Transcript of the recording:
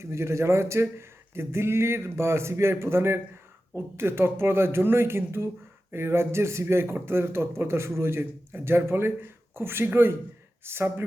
কিন্তু যেটা জানা যাচ্ছে যে দিল্লির বা সিবিআই প্রধানের তৎপরতার জন্যই কিন্তু রাজ্যের সিবিআই কর্তাদের তৎপরতা শুরু হয়েছে, যার ফলে খুব শীঘ্রই।